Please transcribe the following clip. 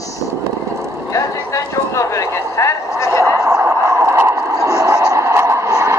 Gerçekten çok zor bir hareket. Her köşede.